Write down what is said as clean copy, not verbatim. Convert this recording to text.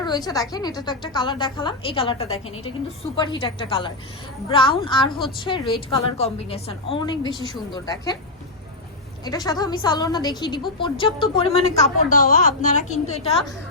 রয়েছে দেখেন, এটা তো একটা কালার দেখালাম, এই কালারটা দেখেন, এটা কিন্তু সুপার হিট একটা কালার, ব্রাউন আর হচ্ছে red colour combination, অনেক বেশি সুন্দর। দেখেন এটার সাথে আমি সালোয়ারটা দেখিয়ে দিব। পর্যাপ্ত পরিমাণে কাপড় দেওয়া, আপনারা কিন্তু এটা